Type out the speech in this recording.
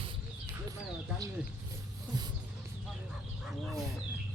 เฮ็ดไม่ว่ากันนี่ โอ้